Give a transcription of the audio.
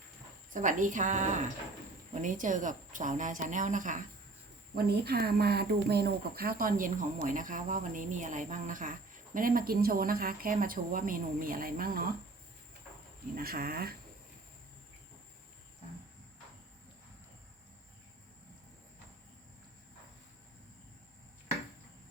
สวัสดีค่ะ วันนี้เจอกับสาวนาชาแนลนะคะ วันนี้พามาดูเมนูกับข้าวตอนเย็นของหมวยนะคะ ว่าวันนี้มีอะไรบ้างนะคะ ไม่ได้มากินโชว์นะคะ แค่มาโชว์ว่าเมนูมีอะไรบ้างเนาะ นี่นะคะ